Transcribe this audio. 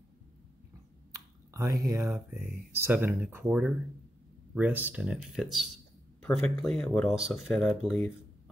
I have a 7¼ wrist and it fits perfectly. It would also fit, I believe,